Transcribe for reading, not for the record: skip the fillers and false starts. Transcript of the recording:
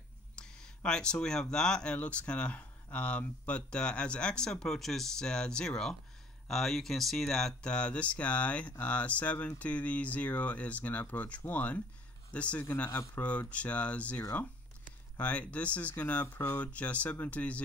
Alright, so we have that. It looks kind of, but as x approaches 0, you can see that this guy, 7 to the 0 is going to approach 1. This is going to approach 0. Right, this is going to approach 7 to the